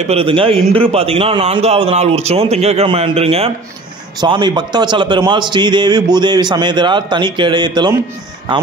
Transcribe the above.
நடைபெறுதுங்க. இன்று பார்த்தீங்கன்னா நான்காவது நாள் உற்சவம் திங்கட்கிழமை அன்றுங்க. சுவாமி பக்தவச்சல பெருமாள் ஸ்ரீதேவி பூதேவி சமேதரார் தனி கேடயத்திலும்.